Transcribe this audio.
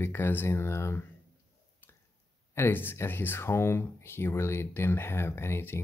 Because at his home he really didn't have anything.